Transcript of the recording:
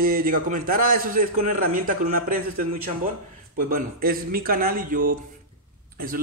Llega a comentar, ah, eso es con herramienta, con una prensa, usted es muy chambón. Pues bueno, es mi canal y yo, eso es.